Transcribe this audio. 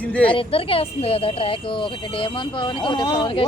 మరి ఇద్దరికి వేస్తుంది కదా ట్రాక్, ఒకటి డేమాన్ పవన్, ఒకటి పవన్.